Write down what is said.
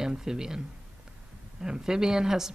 Amphibian. Amphibian has